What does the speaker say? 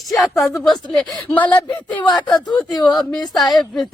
शेतात बसले. मला भीती वाटत होती हो मी साहेब, भीती.